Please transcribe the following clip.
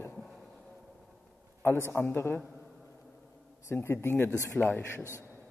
Alles andere sind die Dinge des Fleisches.